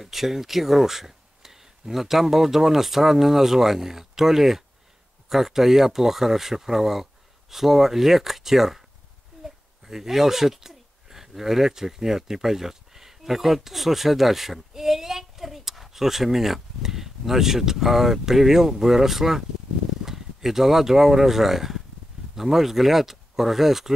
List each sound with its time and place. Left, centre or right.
0.0 s speech: centre